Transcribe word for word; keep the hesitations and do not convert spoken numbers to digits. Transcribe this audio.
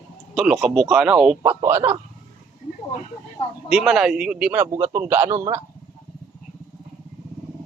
Tulo ka buka na o upat o ana. Di man na di man na bugaton gaanon man na.